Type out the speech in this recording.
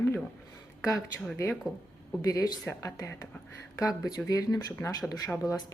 Как человеку уберечься от этого? Как быть уверенным, чтобы наша душа была